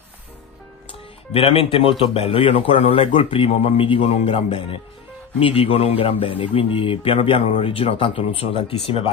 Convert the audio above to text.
Veramente molto bello. Io ancora non leggo il primo, ma mi dicono un gran bene. Mi dicono un gran bene, quindi piano piano lo leggerò, tanto non sono tantissime pagine.